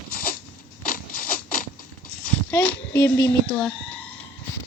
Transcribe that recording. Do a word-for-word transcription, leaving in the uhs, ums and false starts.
เฮ้ย บี เอ็ม บี มีตัว